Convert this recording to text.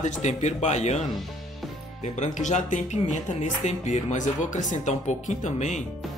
De tempero baiano. Lembrando que já tem pimenta nesse tempero, mas eu vou acrescentar um pouquinho também.